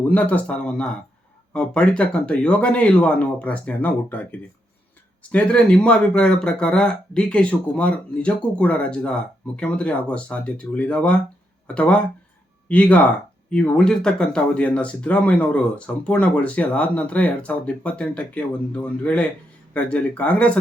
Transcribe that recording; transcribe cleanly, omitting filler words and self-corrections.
ಉನ್ನತ ಸ್ಥಾನವನ್ನು ಪಡಿತಕ್ಕಂಥ ಯೋಗನೇ ಇಲ್ವಾ ಅನ್ನುವ ಪ್ರಶ್ನೆಯನ್ನು ಹುಟ್ಟಾಕಿದೆ. ಸ್ನೇಹಿತರೆ, ನಿಮ್ಮ ಅಭಿಪ್ರಾಯದ ಪ್ರಕಾರ ಡಿ.ಕೆ. ಶಿವಕುಮಾರ್ ನಿಜಕ್ಕೂ ಕೂಡ ರಾಜ್ಯದ ಮುಖ್ಯಮಂತ್ರಿ ಆಗುವ ಸಾಧ್ಯತೆಗಳಿದಾವ, ಅಥವಾ ಈಗ ಈ ಉಳಿದಿರ್ತಕ್ಕಂಥ ಅವಧಿಯನ್ನು ಸಿದ್ದರಾಮಯ್ಯನವರು ಸಂಪೂರ್ಣಗೊಳಿಸಿ ಅದಾದ ನಂತರ 2028ಕ್ಕೆ ಒಂದು ವೇಳೆ ರಾಜ್ಯದಲ್ಲಿ ಕಾಂಗ್ರೆಸ್